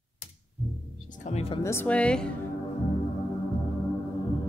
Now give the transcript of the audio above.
She's coming from this way.